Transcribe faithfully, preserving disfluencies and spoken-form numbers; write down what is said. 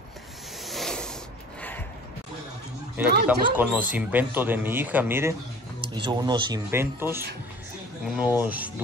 Mira, aquí estamos con los inventos de mi hija, mire. Hizo unos inventos, unos.